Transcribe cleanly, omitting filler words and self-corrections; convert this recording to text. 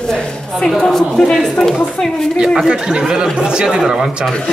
いや、赤木に占いぶち当てたらワンチャンある。